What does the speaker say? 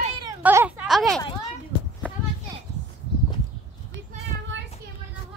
Okay. How about this? We play our horse game where the